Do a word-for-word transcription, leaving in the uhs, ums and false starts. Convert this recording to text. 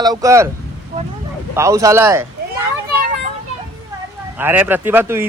लवकर, पाऊस आलाय. अरे प्रतिभा, तू.